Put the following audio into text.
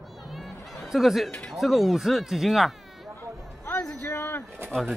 这个50几斤啊？20斤。20。